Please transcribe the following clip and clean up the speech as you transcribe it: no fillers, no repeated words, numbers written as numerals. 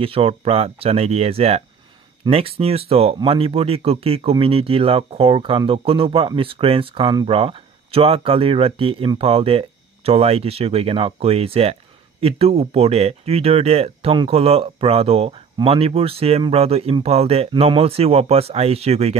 Short pra janai di ase. Next news to Manipur te Kuki community la ghor khan to kunuba miscreants khan pra jua kali rati Imphal te cholai dise koi kena koi ase. Etu upor te Twitter te Thongkholo pra to Manipur CM pra to Imphal te normalcy wapas ahishe koi kena.